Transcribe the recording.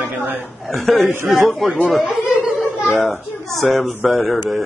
You look like one of... Yeah, Sam's bad hair day.